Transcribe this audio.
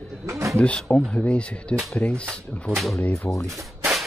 Dus ongewijzigde prijs voor de olijfolie.